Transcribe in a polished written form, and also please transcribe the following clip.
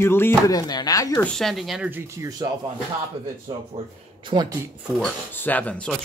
You leave it in there. Now you're sending energy to yourself on top of it, so forth, 24/7. So it's